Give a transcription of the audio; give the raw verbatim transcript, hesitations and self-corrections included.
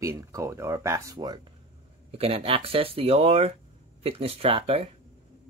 PIN code or password. You cannot access your fitness tracker.